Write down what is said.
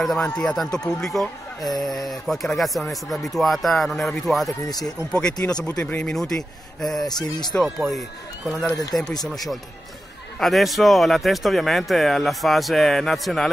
Davanti a tanto pubblico, qualche ragazza non è stata abituata, non era abituata, quindi un pochettino, soprattutto nei primi minuti, si è visto, poi con l'andare del tempo si sono sciolte. Adesso la testa ovviamente alla fase nazionale.